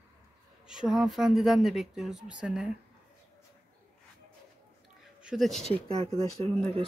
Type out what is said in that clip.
Şu hanımefendiden de bekliyoruz bu sene. Şu da çiçekli arkadaşlar. Onu da göstereyim.